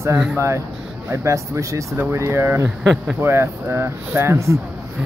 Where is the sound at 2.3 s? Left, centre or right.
Right.